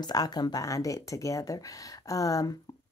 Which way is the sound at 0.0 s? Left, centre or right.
Left.